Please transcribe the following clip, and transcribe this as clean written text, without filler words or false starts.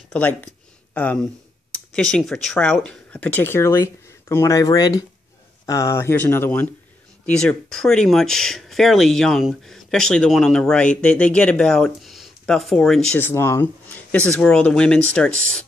For like fishing for trout, particularly, from what I've read. Here's another one. These are pretty much fairly young, especially the one on the right. They get about 4 inches long. This is where all the women start.